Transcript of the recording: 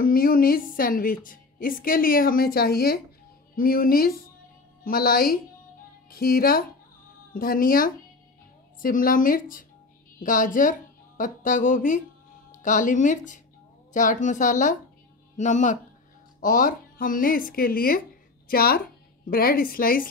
Mayonnaise sandwich. इसके लिए हमें चाहिए म्यूनीज़, मलाई, खीरा, धनिया, शिमला मिर्च, गाजर, पत्ता गोभी, काली मिर्च, चाट मसाला, नमक। और हमने इसके लिए 4 ब्रेड स्लाइस।